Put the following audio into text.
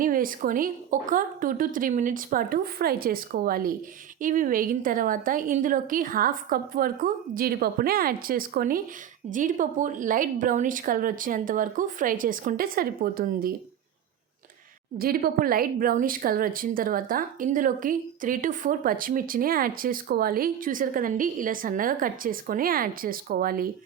వేసుకొని ఒక 2 to 3 minutes పాటు ఫ్రై చేసుకోవాలి. ఇవి వేగిన తర్వాత ఇందులోకి హాఫ్ కప్ వరకు జీడిపప్పుని యాడ్ చేసుకొని జీడిపప్పు light brownish colour వచ్చేంత వరకు ఫ్రై చేసుకుంటే సరిపోతుంది. జీడిపప్పు light brownish colour వచ్చిన తర్వాత ఇందులోకి 3 to 4 పచ్చిమిర్చిని యాడ్ చేసుకోవాలి. చూసారు కదండి, ఇలా సన్నగా కట్ చేసుకొని యాడ్ చేసుకోవాలి.